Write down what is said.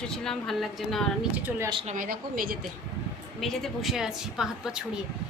বসেছিলাম, ভাল লাগছে না, আর নিচে চলে আসলাম। এই দেখো মেঝেতে মেঝেতে বসে আছি পা হাত পা ছড়িয়ে।